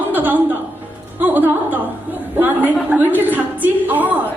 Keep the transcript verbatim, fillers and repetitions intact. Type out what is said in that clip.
나온다, 나온다. 어, 어, 나왔다. 나왔네. 왜 이렇게 작지? 아.